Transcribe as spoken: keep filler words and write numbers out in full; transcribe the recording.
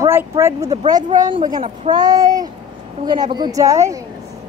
Break bread with the brethren. We're going to pray. We're going to have a good day.